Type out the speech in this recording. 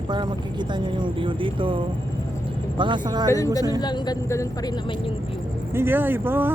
Para makikita nyo yung view dito. Baka sakali Ganun, ganun lang, ganun, ganun pa rin naman yung view. Hindi ah, iba.